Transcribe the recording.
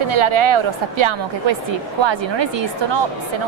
Nell'area euro sappiamo che questi quasi non esistono, se non